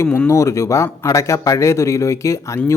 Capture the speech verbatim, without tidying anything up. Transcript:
മുന്നൂറ് രൂപ. അടയ്ക്ക പഴയതൊരു കിലോയ്ക്ക് അഞ്ഞൂറ്.